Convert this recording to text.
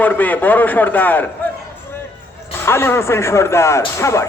পর্বে বড় সর্দার আলী হোসেন সর্দার। সাবাস।